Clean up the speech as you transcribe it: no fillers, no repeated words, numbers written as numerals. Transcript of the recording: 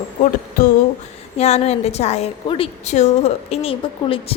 കൊടുത്തു. ഞാനും എന്റെ ചായ കുടിച്ചു. ഇനിയിപ്പോൾ കുളിച്ച്.